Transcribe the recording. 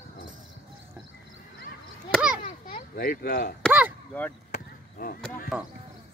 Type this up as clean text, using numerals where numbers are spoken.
Right రా.